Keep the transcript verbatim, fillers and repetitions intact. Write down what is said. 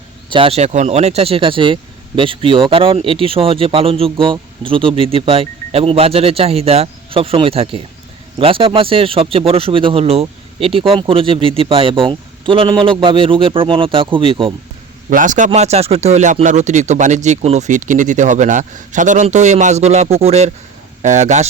চাষ এখন অনেক চাষির কাছে বেশ প্রিয়, কারণ এটি সহজে পালনযোগ্য, দ্রুত বৃদ্ধি পায় এবং বাজারে চাহিদা সবসময় থাকে। গ্লাস কাপ মাছের সবচেয়ে বড় সুবিধা হলো এটি কম খরচে বৃদ্ধি পায় এবং তুলনামূলকভাবে রোগের প্রবণতা খুবই কম। গ্লাস কাপ মাছ চাষ করতে হলে আপনার অতিরিক্ত বাণিজ্যিক কোনো ফিড কিনে দিতে হবে না। সাধারণত এই মাছগুলা পুকুরের ঘাস।